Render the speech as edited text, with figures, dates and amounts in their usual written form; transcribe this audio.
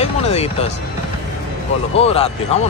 Moneditas. Con los juegos gratis, vámonos.